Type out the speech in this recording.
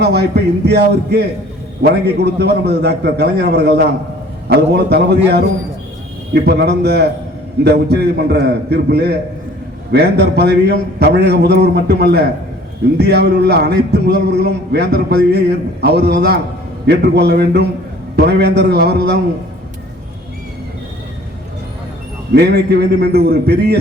வாய்ப்பை இந்தியாவிற்கே வழங்கி கொடுத்தவர் நமது டாக்டர் கலைஞர் அவர்கள் தான். அதுபோல தளபதியாரும் இப்ப நடந்த இந்த உச்சநீதிமன்ற தீர்ப்பிலே வேந்தர் பதவியும் தமிழக முதல்வர் மட்டுமல்ல, இந்தியாவில் உள்ள அனைத்து முதல்வர்களும் வேந்தர் பதவியை அவர்கள்தான் ஏற்றுக்கொள்ள வேண்டும், துணைவேந்தர்கள் அவர்கள்தான் நியமிக்க வேண்டும் என்று ஒரு பெரிய